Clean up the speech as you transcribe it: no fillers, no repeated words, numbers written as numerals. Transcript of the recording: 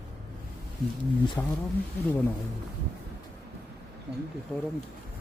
사람 소리가 나요. 아닌데 사람.